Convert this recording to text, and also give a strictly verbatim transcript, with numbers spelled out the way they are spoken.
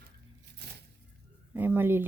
Ay, maliliit.